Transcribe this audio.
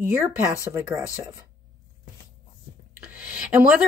You're passive aggressive. And whether